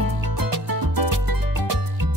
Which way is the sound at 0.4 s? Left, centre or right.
Right.